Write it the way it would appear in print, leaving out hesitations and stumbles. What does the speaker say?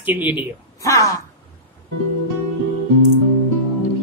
की वीडियो। हाँ।